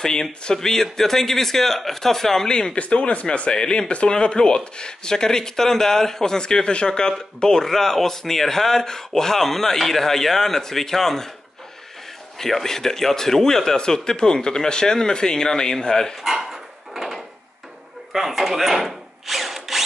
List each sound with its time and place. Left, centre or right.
0.0 s speech: centre
2.4 s speech: left
12.4 s speech: centre
16.3 s a sound: centre
18.1 s drill: centre